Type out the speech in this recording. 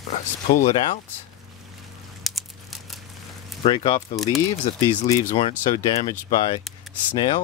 Let's pull it out. Break off the leaves. If these leaves weren't so damaged by snail,